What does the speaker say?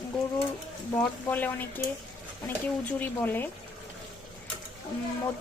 গরুর বট বলে অনেকে, অনেকে উজুরি বলে।